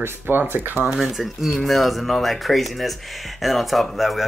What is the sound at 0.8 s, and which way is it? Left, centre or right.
Speech, centre.